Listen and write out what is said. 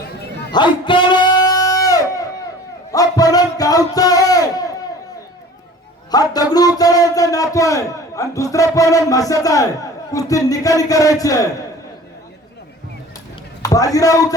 हा पैलवान गावचा आहे, हा दगडू उचलायचा नातू आहे आणि दुसरा पैलवान म्हशाचा आहे. कुस्ती निकाली करायची आहे. बाजीराव.